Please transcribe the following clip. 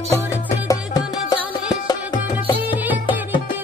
করছে যেজন জানে সেজন পীড়িতের কি।